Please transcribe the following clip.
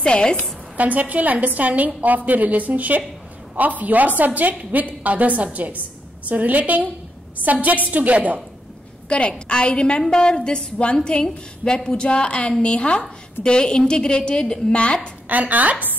Says conceptual understanding of the relationship of your subject with other subjects. So relating subjects together. Correct. I remember this one thing where Pooja and Neha, they integrated math and arts.